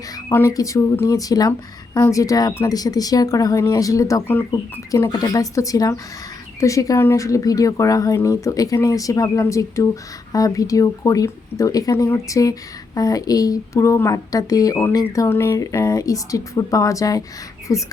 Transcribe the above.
অনেক কিছু নিয়েছিলাম, যেটা আপনাদের সাথে শেয়ার করা হয়নি। আসলে তখন খুব কেনাকাটায় ব্যস্ত ছিলাম, তো সে কারণে আসলে ভিডিও করা হয়নি। তো এখানে এসে ভাবলাম যে একটু ভিডিও করি। তো এখানে হচ্ছে এই পুরো মাঠটাতে অনেক ধরনের স্ট্রিট ফুড পাওয়া যায়, ফুচকা।